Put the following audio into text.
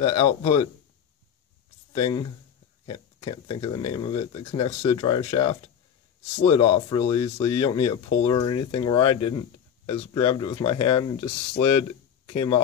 That output thing, can't think of the name of it, that connects to the driveshaft, slid off really easily. You don't need a puller or anything, where I didn't. I just grabbed it with my hand and just slid, came off.